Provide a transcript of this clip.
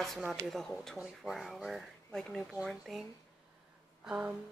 That's when I'll do the whole 24-hour like newborn thing.